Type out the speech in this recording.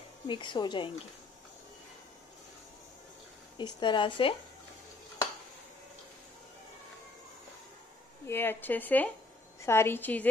Mix हो जाएंगी इस तरह से। ये अच्छे से सारी चीज़ें।